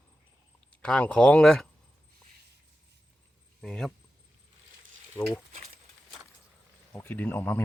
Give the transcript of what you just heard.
ข้างคลองเลย นี่ครับ รู เอาขี้ดินออกมา